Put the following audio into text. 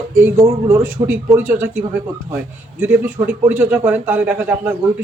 এই গরুগুলোর সঠিক পরিচর্যা কিভাবে করতে হয়। যদি আপনি সঠিক পরিচর্যা করেন তাহলে দেখা যায় আপনার গরুটি।